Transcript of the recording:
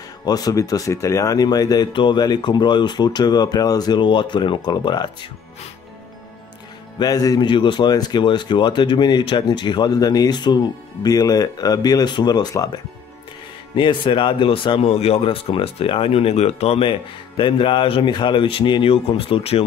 osobito sa Italijanima, i da je to u velikom broju slučajeva prelazilo u otvorenu kolaboraciju. Veze između jugoslovenske vojske u otadžbini i četničkih odreda bile su vrlo slabe. Nije se radilo samo o geografskom rastojanju, nego i o tome da im Draža Mihajlović nije ni u kom slučaju